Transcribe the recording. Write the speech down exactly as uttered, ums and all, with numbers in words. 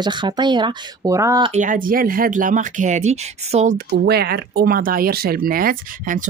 خطيرة ورائعة ديال هاد la marque هادي، solde واعر وما دايرش البنات. هانتوما.